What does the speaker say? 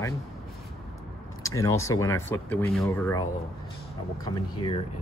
And also when I flip the wing over, I will come in here.